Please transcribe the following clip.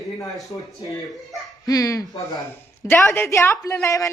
ही नाही स्वच्छ एक पगार. जाऊ दे, ते आपलं नाही.